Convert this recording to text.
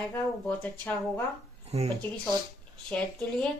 वो बहुत अच्छा होगा बच्चे की सेहत के लिए।